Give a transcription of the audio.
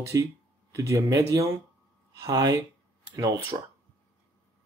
To the medium, high, and ultra.